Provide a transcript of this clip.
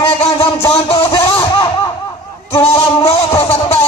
का अंजाम जानते हो जरा, तुम्हारा मौत हो सकता है।